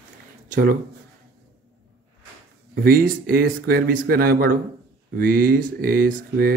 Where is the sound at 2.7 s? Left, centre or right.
Right.